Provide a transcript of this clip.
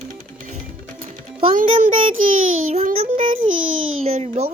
황금돼지를 먹.